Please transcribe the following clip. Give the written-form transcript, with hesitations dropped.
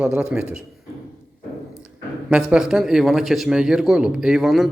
Kvadrat metr. Mətbəxdən eyvana keçməyə yer qoyulub. Eyvanın.